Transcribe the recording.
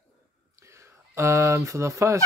For the first